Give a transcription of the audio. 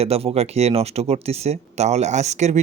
লেদা পোকা খেয়ে নষ্ট করতেছে। তাহলে আজকের।